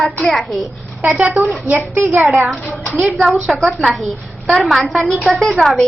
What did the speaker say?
असले आहे. त्याच्यातून एसटी गाड्या नीट जाऊ शकत नाही, तर माणसांनी कसे जावे?